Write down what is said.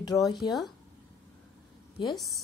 Draw here. Yes.